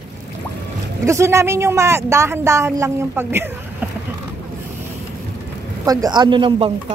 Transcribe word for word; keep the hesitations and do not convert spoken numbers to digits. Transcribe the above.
Gusto namin yung dahan-dahan lang yung pag pag ano ng bangka.